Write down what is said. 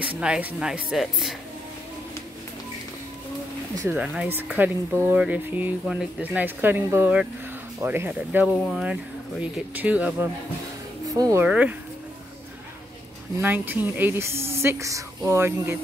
Nice, nice sets. This is a nice cutting board if you want this nice cutting board, or they had a double one where you get two of them for $19.86, or you can get